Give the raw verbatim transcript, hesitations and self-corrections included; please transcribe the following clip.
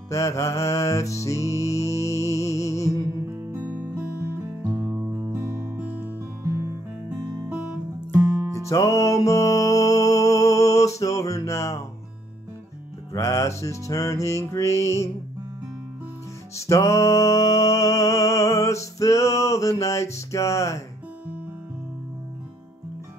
that I've seen. It's almost over now. The grass is turning green. Stars fill the night sky.